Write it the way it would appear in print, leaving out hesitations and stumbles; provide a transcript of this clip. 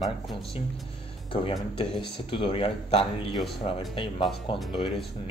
Mark Sim, que obviamente es este tutorial tan lioso, la verdad, y más cuando eres un